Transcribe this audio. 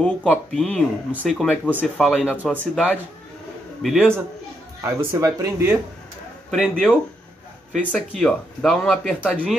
Ou copinho, não sei como é que você fala aí na sua cidade, beleza? Aí você vai prender, prendeu, fez isso aqui, ó, dá uma apertadinha.